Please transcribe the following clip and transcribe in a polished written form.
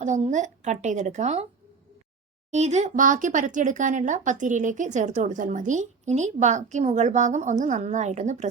അതൊന്ന് കട്ട് ചെയ്തെടുക്കാം. ഇത് ബാക്കി പരത്തിയെടുക്കാനുള്ള പത്തിരിയിലേക്ക് ചേർത്ത് കൊടുത്താൽ മതി. ഇനി ബാക്കി മുകൾ ഭാഗം ഒന്ന് നന്നായിട്ടൊന്ന് പ്രസ്.